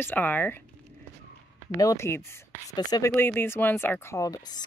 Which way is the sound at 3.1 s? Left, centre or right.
Left.